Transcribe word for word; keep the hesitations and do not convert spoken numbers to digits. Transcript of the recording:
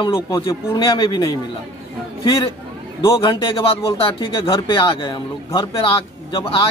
हम लोग पहुंचे, पूर्णिया में भी नहीं मिला। फिर दो घंटे के बाद बोलता है ठीक है घर पे आ गए हम लोग। घर पे आ जब आ।